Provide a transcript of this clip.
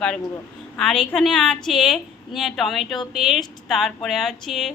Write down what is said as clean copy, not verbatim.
গুঁড়ো। আর এখানে আছে টমেটো পেস্ট, তারপরে আছে।